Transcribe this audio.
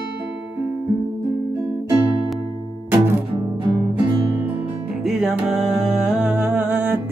دیدمت.